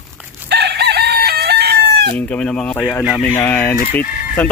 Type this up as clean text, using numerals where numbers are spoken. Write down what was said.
Tingin kami ng mga tayaan namin na ni Pete. Saan